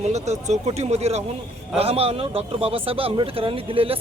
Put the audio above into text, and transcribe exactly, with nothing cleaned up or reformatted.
म्हणलं तर चौकटीमध्ये राहून महामानव डॉक्टर बाबासाहेब आंबेडकरांनी दिलेल्या.